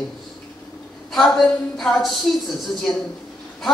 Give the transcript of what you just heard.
他跟他妻子之间，他。